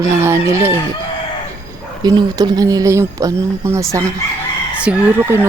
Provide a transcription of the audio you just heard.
Na nga nila eh. Pinutol na nila yung ano, mga sanga. Siguro.